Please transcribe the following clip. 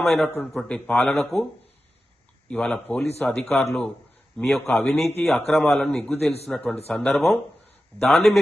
మైనటువంటి పాలనకు ఇవాళ పోలీసు అధికారులు మీ యొక్క అవినీతి అక్రమాలను నిగ్గు తెలిసినటువంటి సందర్భం. దాన్ని మీరు.